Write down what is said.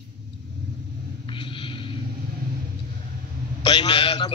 بھائی میں۔